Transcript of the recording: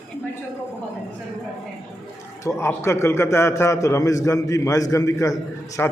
इन बच्चों को बहुत ज़रूरत है। तो आपका कलकत्ता आया था तो रमेश गांधी, महेश गांधी का साथ।